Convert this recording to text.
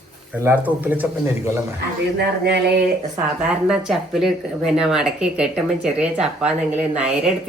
എല്ലായിടത്തും ഉപ്പിലെ ചപ്പന്നെ ആയിരിക്കും അല്ലേ? അതെന്ന് പറഞ്ഞാല് സാധാരണ ചപ്പില് പിന്നെ മടക്കി കെട്ടുമ്പോ ചെറിയ ചപ്പാന്നെങ്കിൽ നയരെടുത്ത്.